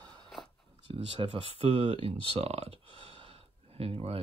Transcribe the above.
Does this have a fur inside? Anyway,